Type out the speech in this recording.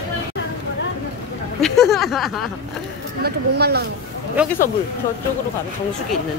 나 이렇게 목말라요. 여기서 물 저쪽으로 가면 정수기 있는데.